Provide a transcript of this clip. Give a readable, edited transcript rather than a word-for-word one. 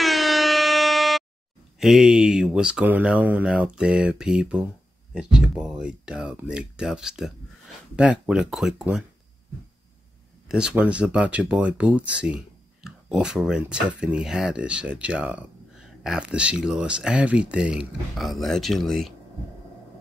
Hey, what's going on out there, people? It's your boy Dub McDubster, back with a quick one. This one is about your boy Bootsy offering Tiffany Haddish a job after she lost everything, allegedly.